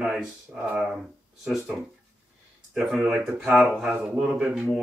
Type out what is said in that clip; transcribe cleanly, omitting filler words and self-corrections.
Nice system. Definitely like the paddle has a little bit more.